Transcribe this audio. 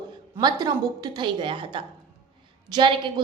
મંત્રમુગ્ધ થઈ ગયા હતા. જ્યારે કે.